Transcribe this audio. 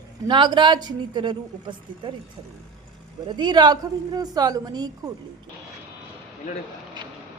ನಾಗರಾಜ್ ಇನ್ನಿತರರು ಉಪಸ್ಥಿತರಿದ್ದರು. ವರದಿ ರಾಘವೇಂದ್ರ ಸಾಲುಮನಿ, ಕೂಡ್ಲಿಗಿ.